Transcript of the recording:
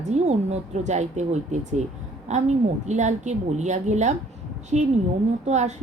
অন্যত্র যাইতে হইতেছে। আমি মতিলালকে বলিয়া গেলাম, সে নিয়মিত আসিয়া।